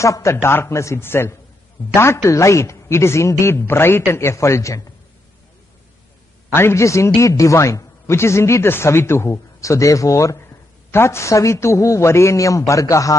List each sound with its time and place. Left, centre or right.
0.0 s a man's voice: left
2.2 s a man's voice: left
6.5 s a man's voice: left